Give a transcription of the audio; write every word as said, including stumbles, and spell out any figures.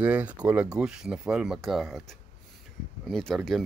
זה כל הגוש נפל מכה אחת. אני אתארגן.